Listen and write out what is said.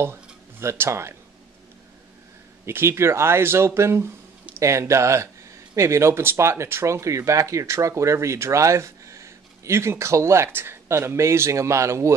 The time. You keep your eyes open and maybe an open spot in a trunk or your back of your truck, whatever you drive, you can collect an amazing amount of wood.